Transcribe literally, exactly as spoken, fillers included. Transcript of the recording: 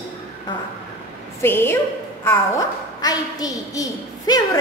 હા, fave I T E, favourite.